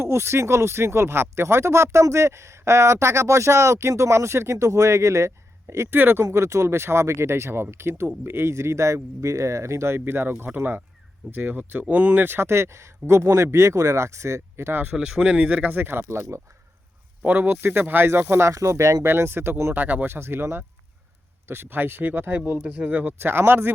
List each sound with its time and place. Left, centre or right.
0.0 s speech: right
6.0 s speech: right
6.3 s speech: right
10.1 s speech: right
14.9 s speech: centre
15.8 s speech: right
17.2 s speech: right
19.0 s speech: right
19.7 s speech: right
22.5 s speech: right